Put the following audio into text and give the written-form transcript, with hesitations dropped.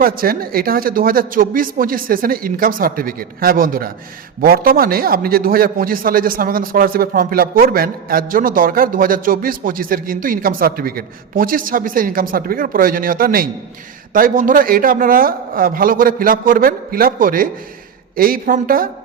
পাচ্ছেন, এটা হচ্ছে 2024-25 সেশনে ইনকাম সার্টিফিকেট। হ্যাঁ বন্ধুরা, বর্তমানে আপনি যে 2025 সালে যে স্বামী বিবেকানন্দ স্কলারশিপের form fill up করবেন, এর জন্য দরকার 2024-25-এর কিন্তু ইনকাম সার্টিফিকেট। 25-26-এর ইনকাম সার্টিফিকেট প্রয়োজনীয়তা নেই। তাই বন্ধুরা, এটা আপনারা ভালো করে ফিল আপ করবেন। ফিল আপ করে এই ফর্মটা।